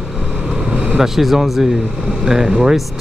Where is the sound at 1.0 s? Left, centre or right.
Centre.